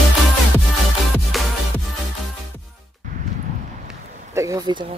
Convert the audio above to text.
Tak jo, vítám.